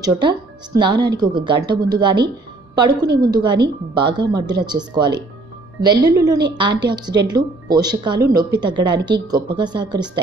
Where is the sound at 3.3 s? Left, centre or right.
Centre.